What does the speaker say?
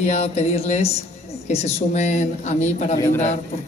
Pedirles que se sumen a mí para brindar por